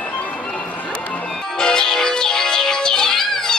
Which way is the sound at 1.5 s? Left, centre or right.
Centre.